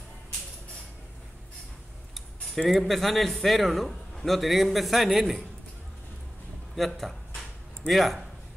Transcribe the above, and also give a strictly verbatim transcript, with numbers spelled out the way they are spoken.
Tiene que empezar en el cero, ¿no? No, tiene que empezar en n. Ya está. Mira.